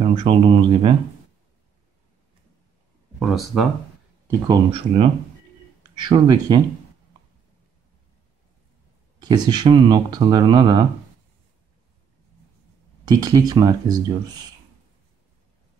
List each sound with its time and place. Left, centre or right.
0.0 s speech: centre
3.2 s speech: centre
4.3 s speech: centre
9.2 s speech: centre
13.0 s speech: centre